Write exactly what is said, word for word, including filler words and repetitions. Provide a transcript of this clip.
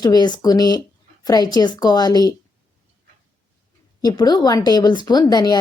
వేసుకుని ఫ్రై చేసుకోవాలి. ఇప్పుడు one table spoon ధనియాల.